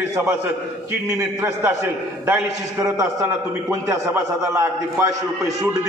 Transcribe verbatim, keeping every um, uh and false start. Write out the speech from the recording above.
सभासद किडनीने त्रस्त असेल, डायलिसिस करत असताना तुम्ही कोणत्या सभासदाला अगदी पाचशे रुपये सूट.